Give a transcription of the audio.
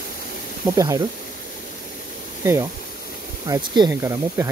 もっぺん入る？ええよ。あいつ来えへんからもっぺん。